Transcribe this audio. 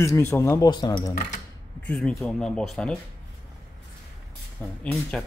300 ming so'mdan boshlanadi mana. 300 ming so'mdan boshlanib, mana eng katta.